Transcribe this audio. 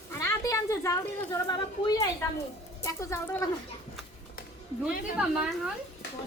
আর আদি আনছে জাল দিলে জোর বাবা পুইরাই দামু, এত জাল দেওয়া না। দুধ দিবা মা এখন?